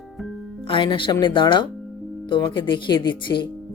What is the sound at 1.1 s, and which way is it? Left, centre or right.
Speech, left.